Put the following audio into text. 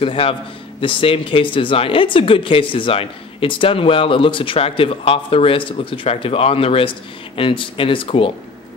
Going to have the same case design. And it's a good case design. It's done well. It looks attractive off the wrist. It looks attractive on the wrist, and it's cool.